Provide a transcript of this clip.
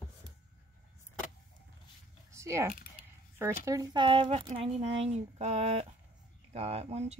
So yeah, for $35.99 you got 1, 2,